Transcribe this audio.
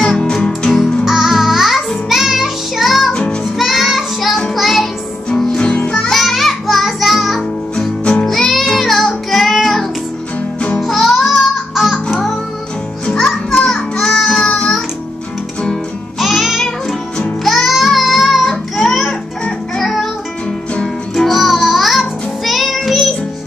A special, special place that was a little girl's home. And the girl loved fairies.